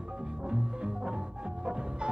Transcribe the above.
(no speech)